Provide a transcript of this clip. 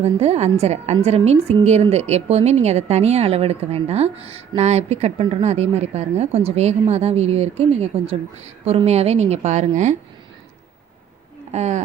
வந்து 5.5 மீன்ஸ் இங்கேருந்து எப்போதுமே நீங்கள் அதை தனியாக அளவெடுக்க வேண்டாம். நான் எப்படி கட் பண்ணுறேனோ அதே மாதிரி பாருங்கள். கொஞ்சம் வேகமாக தான் வீடியோ இருக்குது, நீங்கள் கொஞ்சம் பொறுமையாகவே நீங்கள் பாருங்கள்.